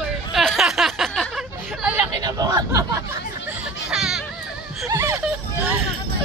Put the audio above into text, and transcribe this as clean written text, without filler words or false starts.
Ang laki na mo.